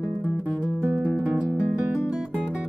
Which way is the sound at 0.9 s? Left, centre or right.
Right.